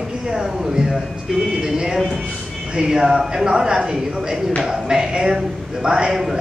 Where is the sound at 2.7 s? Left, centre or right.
Centre.